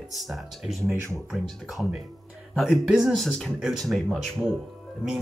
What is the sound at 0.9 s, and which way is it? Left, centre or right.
Speech, right.